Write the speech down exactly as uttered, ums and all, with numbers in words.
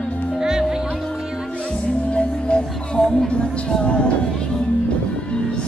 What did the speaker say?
เสียงเล็กๆของประชาชน